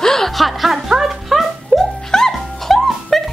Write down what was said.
Hot, hot, hot, hot, hot, hot.